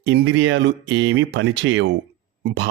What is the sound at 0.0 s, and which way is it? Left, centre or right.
Speech, right.